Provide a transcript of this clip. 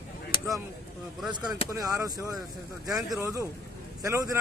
విగ్రహం పురస్కరించుకుని 6వ జయంతి రోజు సెలవు దిన.